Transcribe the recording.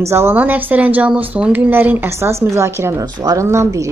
İmzalanan əfv sərəncamı son günlərin əsas müzakirə mövzularından biridir.